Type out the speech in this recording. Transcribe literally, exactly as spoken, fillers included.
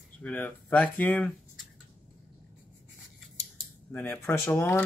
So we've got our vacuum, and then our pressure line.